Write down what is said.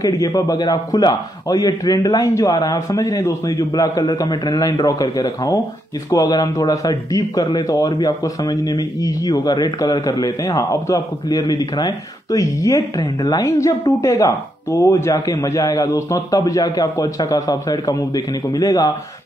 Gap up वगैरह खुला और ये ट्रेंड लाइन जो आ रहा है, आप समझ रहे हैं दोस्तों, ये जो ब्लैक कलर का मैं trend line draw करके रखा हूं, इसको अगर हम थोड़ा सा डीप कर ले तो और भी आपको समझने में इजी होगा। रेड कलर कर लेते हैं, हाँ अब तो आपको क्लियरली दिख रहा है। तो ये ट्रेंड लाइन जब टूटेगा तो जाके मजा आएगा दोस्तों, तब जाके आपको अच्छा खासा अपसाइड का मूव देखने को मिलेगा।